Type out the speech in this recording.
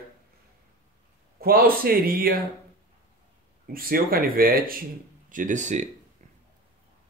Qual seria o seu canivete de EDC?